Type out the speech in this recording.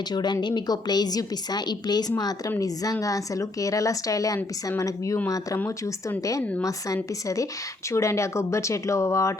చూడండి, మీకు ప్లేస్ చూపిస్తా. ఈ ప్లేస్ మాత్రం నిజంగా అసలు కేరళ స్టైలే అనిపిస్తుంది మనకు. వ్యూ మాత్రము చూస్తుంటే మస్తు అనిపిస్తుంది. చూడండి, ఆ కొబ్బరి చెట్లు, వాటర్.